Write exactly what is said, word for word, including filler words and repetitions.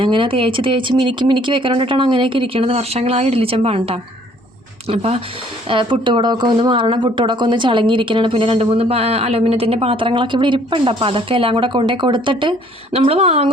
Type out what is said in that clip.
അങ്ങനെ തേച്ച് തേച്ച് മിനുക്കി മിനുക്കി വെക്കണോണ്ടിട്ടാണ് അങ്ങനെയൊക്കെ ഇരിക്കണത്. വർഷങ്ങളായി ഇഡ്ഡലിച്ചെമ്പാണ് കേട്ടോ. അപ്പോൾ പുട്ടുകുടമൊക്കെ ഒന്ന് മാറണം, പുട്ടുകുടമൊക്കെ ഒന്ന് ചളങ്ങിയിരിക്കണതാണ്. പിന്നെ രണ്ട് മൂന്ന് അലൂമിനിയത്തിന്റെ പാത്രങ്ങളൊക്കെ ഇവിടെ ഇരിപ്പുണ്ട്. അപ്പോൾ അതൊക്കെ എല്ലാം കൂടെ കൊണ്ടുപോയി കൊടുത്തിട്ട് നമ്മൾ വാങ്ങും.